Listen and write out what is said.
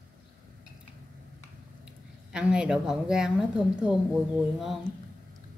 Ăn ngay đậu phộng rang nó thơm thơm bùi bùi ngon.